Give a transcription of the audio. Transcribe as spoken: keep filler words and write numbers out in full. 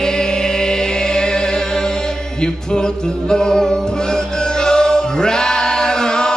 You put the Lord right.